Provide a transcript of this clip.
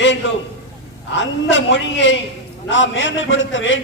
வேண்டும். அந்த மொழியை நாம் மேன்மைப்படுத்த வேண்டும்.